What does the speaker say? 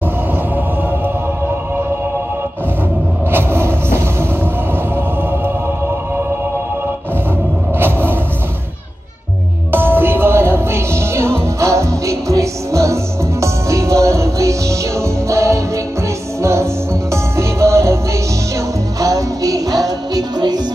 We wanna wish you happy Christmas. We wanna wish you Merry Christmas. We wanna wish you happy, happy Christmas.